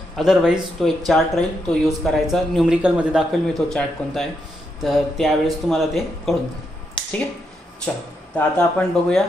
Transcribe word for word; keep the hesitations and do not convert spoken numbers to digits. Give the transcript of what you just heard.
Otherwise तो एक chart राहील, तो यूज करायचा. न्यूमरिकलमध्ये दाखवेल मी तो चार्ट कोणता आहे, तर त्यावेळेस तुम्हाला ते कळून जाईल. ठीक आहे, चलो, तर आता आपण बघूया.